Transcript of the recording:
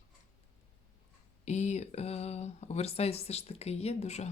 І оверсайз все ж таки є дуже.